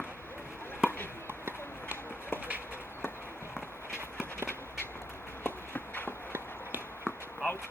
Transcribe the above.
Out.